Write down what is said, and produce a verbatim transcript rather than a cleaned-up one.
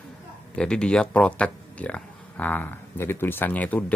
Jadi dia protect ya. Nah, jadi tulisannya itu.